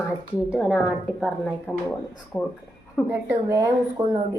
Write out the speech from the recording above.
മാറ്റിയിട്ട് അവനെ ആട്ടി പറഞ്ഞയക്കാൻ പോവാണ് സ്കൂൾക്ക്. എന്നിട്ട് വേഗം സ്കൂളിൽ.